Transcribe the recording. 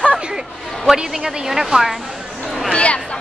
What do you think of the unicorn? Yes.